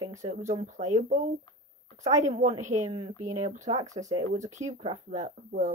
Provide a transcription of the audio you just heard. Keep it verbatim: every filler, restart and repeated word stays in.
So it was unplayable, because I didn't want him being able to access it. It was a CubeCraft world.